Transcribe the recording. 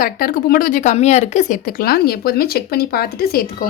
கரெக்டாக இருக்குது. உப்பு மட்டும் கொஞ்சம் கம்மியாக இருக்குது, சேர்த்துக்கலாம். நீங்கள் எப்போதுமே செக் பண்ணி பார்த்துட்டு சேர்த்துக்கோங்க.